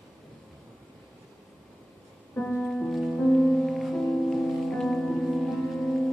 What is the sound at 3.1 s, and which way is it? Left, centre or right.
Music, left.